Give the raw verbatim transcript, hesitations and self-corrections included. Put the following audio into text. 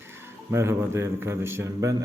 Merhaba değerli kardeşlerim, ben